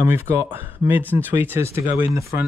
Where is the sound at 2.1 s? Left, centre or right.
Right.